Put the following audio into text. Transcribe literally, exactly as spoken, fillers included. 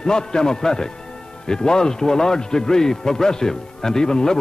Not democratic. It was to a large degree progressive and even liberal.